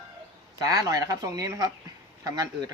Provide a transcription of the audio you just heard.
ช้าหน่อยนะครับตรงนี้นะครับทำงานอืด